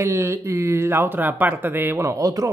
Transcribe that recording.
La otra parte de, bueno, otro